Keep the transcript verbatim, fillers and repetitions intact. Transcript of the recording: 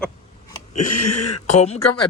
ขมกับ